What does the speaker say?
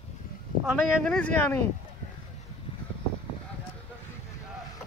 نہیں، انج نہیں سی آنی۔